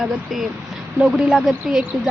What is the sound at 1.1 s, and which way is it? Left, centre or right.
Speech, centre.